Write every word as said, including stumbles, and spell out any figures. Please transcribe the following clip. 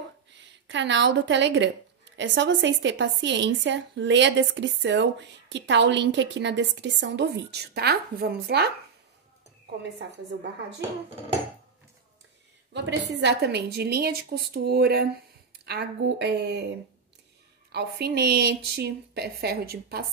Canal do Telegram. É só vocês terem paciência, ler a descrição, que tá o link aqui na descrição do vídeo, tá? Vamos lá? Começar a fazer o barradinho. Vou precisar também de linha de costura, agu-, é, alfinete, ferro de passar.